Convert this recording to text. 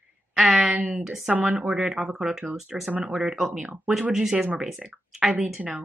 And someone ordered avocado toast or someone ordered oatmeal. Which would you say is more basic? I need to know.